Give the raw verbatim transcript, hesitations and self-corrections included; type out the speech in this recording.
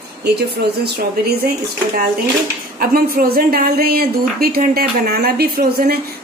ये जो frozen strawberries है इसको डाल देंगे। अब हम फ्रोजन डाल रहे हैं, दूध भी ठंडा है, बनाना भी फ्रोजन है।